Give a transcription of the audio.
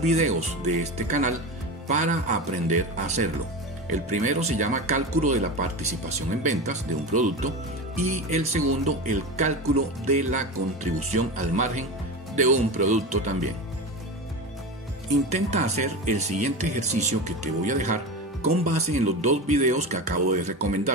Videos de este canal para aprender a hacerlo. El primero se llama cálculo de la participación en ventas de un producto y el segundo el cálculo de la contribución al margen de un producto también. Intenta hacer el siguiente ejercicio que te voy a dejar con base en los dos videos que acabo de recomendar.